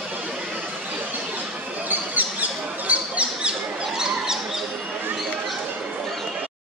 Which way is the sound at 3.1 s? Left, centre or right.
Right.